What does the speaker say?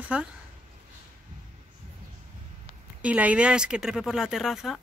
Y la idea es que trepe por la terraza.